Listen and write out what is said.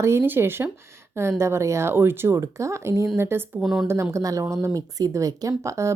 ആറിയതിന് ശേഷം എന്താ പറയുക, ഒഴിച്ചു കൊടുക്കുക. ഇനി എന്നിട്ട് സ്പൂൺ കൊണ്ട് നമുക്ക് നല്ലോണം ഒന്ന് മിക്സ് ചെയ്ത് വെക്കാം.